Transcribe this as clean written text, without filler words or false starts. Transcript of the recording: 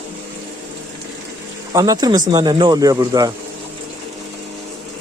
Anlatır mısın anne, ne oluyor burada?